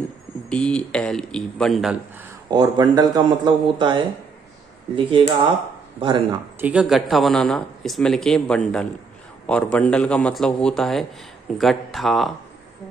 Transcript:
DLE bundle. और bundle का मतलब होता है, लिखिएगा आप, भरना, ठीक है, गट्ठा बनाना। इसमें लिखिए बंडल, और बंडल का मतलब होता है गट्ठा।